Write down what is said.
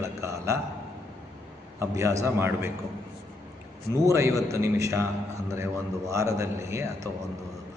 ಕಾಲ ಅಭ್ಯಾಸ ಮಾಡಬೇಕು. 150 ನಿಮಿಷ ಅಂದರೆ ಒಂದು ವಾರದಲ್ಲಿ ಅಥವಾ ಒಂದು.